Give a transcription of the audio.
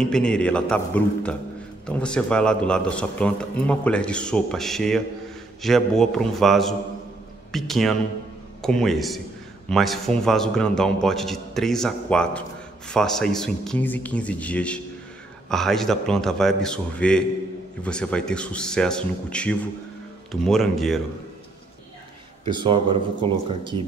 Peneirei, ela tá bruta. Então você vai lá do lado da sua planta, uma colher de sopa cheia já é boa para um vaso pequeno como esse. Mas se for um vaso grandão, bote de 3 a 4. Faça isso em 15 em 15 dias. A raiz da planta vai absorver e você vai ter sucesso no cultivo do morangueiro. Pessoal, agora eu vou colocar aqui